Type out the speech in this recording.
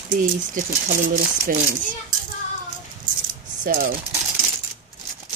These different color little spoons. So.